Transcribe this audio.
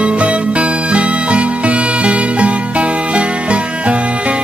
(no speech)